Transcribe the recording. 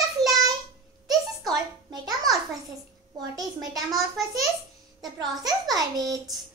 Butterfly. This is called metamorphosis. What is metamorphosis? The process by which